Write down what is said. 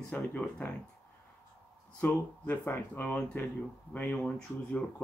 Inside your tank. So the fact I want to tell you, when you want to choose your